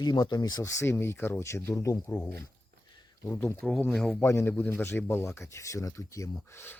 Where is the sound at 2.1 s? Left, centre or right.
Left.